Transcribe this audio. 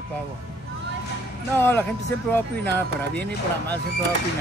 Pago. No, la gente siempre va a opinar, para bien y para mal siempre va a opinar.